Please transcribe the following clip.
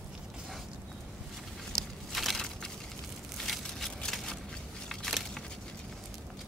(no speech)